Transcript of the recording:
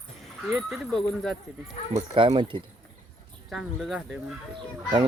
येते ते बघून जाते ते. मग काय म्हणते ते? चांगलं झालंय म्हणते ते. चांगलं.